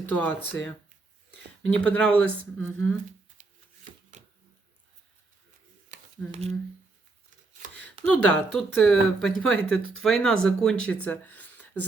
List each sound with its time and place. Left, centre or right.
0.0 s speech: centre
1.6 s speech: centre
3.4 s shuffling cards: right
4.1 s a sound: right
5.9 s a sound: right
8.0 s speech: centre